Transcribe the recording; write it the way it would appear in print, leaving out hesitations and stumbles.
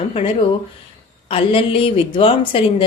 ಬ್ರಾಹ್ಮಣರು ಅಲ್ಲಲ್ಲಿ ವಿದ್ವಾಂಸರಿಂದ.